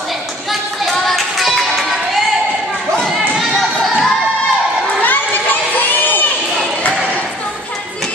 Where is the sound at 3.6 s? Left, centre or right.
Centre.